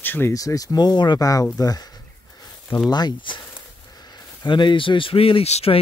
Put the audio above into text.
Actually, it's more about the light, and it's really strange.